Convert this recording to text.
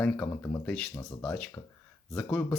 Маленька математична задачка, з якою без